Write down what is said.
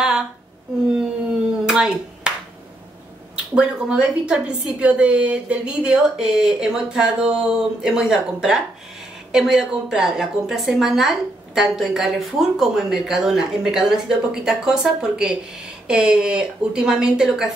Bueno, como habéis visto al principio del vídeo, hemos ido a comprar. Hemos ido a comprar la compra semanal, tanto en Carrefour como en Mercadona. En Mercadona ha sido poquitas cosas porque últimamente lo que